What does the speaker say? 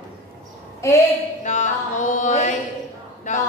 អេ ដក1ដក។